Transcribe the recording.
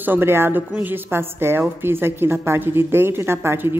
Sombreado com giz pastel, fiz aqui na parte de dentro e na parte de